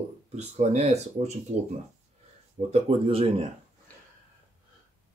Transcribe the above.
Склоняется очень плотно. Вот такое движение.